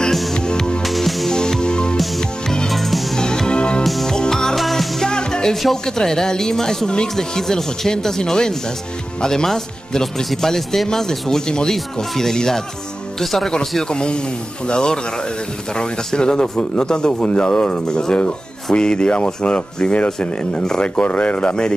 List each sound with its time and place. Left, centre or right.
0.0 s music: centre
0.4 s music: centre
0.8 s music: centre
1.3 s music: centre
2.7 s music: centre
3.2 s music: centre
3.8 s music: centre
4.2 s music: centre
4.6 s music: centre
5.0 s music: centre
5.9 s speech: centre
13.8 s speech: left
20.1 s speech: centre
21.0 s speech: left